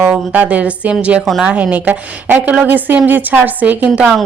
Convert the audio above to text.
তাদের সিএমজি এখন আহেনি। একে লগে সিএমজি ছাড়ছে, কিন্তু।